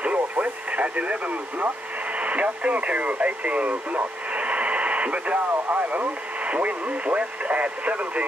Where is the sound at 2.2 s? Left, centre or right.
Right.